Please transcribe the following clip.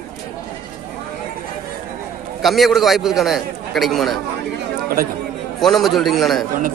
கம்மியாக கொடுக்க வாய்ப்பு இருக்காண்ணே? கிடைக்குமாண்ணே? கிடைக்கும். Phone number சொல்கிறீங்களாண்ணே?